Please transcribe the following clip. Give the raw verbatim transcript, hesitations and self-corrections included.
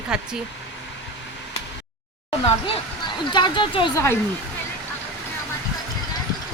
খাচ্ছি। না রে, যা যা চয়েস খাইনি।